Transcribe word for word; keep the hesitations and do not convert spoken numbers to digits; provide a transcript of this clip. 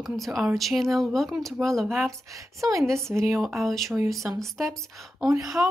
Welcome to our channel, welcome to World of Apps. So in this video I will show you some steps on how